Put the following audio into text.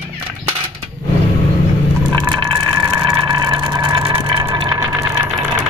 (no speech)